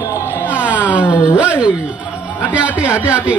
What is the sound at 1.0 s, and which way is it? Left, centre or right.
Speech, left.